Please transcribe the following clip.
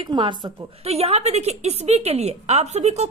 मार सको। तो यहाँ पे देखिए इस भी के लिए आप सभी को।